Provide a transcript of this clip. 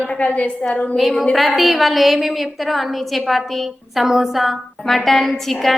వంటకాలు చేస్తారు? మేము ప్రతి వాళ్ళు ఏమేమి చెప్తారో అన్ని చపాతి, సమోసా, మటన్, చికెన్.